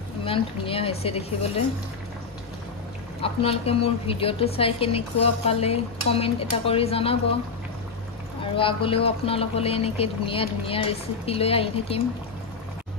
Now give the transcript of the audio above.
ইমান ধুনীয়া হৈছে দেখিবলৈ। আপোনালোকে মোৰ ভিডিঅ'টো চাই কেনেকুৱা পালে কমেণ্ট এটা কৰি জনাব, আৰু আগলৈও আপোনালোকলৈ এনেকৈ ধুনীয়া ধুনীয়া ৰেচিপি লৈ আহি থাকিম।